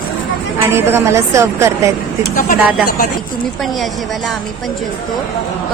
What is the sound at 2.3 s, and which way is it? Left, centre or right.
Speech, left.